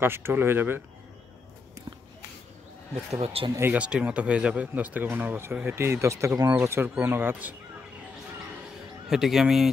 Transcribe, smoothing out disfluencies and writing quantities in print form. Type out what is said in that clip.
কাষ্ঠল হয়ে যাবে। দেখতে পাচ্ছেন এই গাছটির মতো হয়ে যাবে 10 থেকে 15 বছর। এটি 10 থেকে 15 বছর পুরনো গাছ। এটিকে আমি